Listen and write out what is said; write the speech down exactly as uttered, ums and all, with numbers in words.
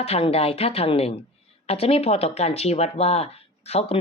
ทางใดท่าทางหนึ่ง อาจจะไม่พอต่อการชี้วัดว่าเขากำ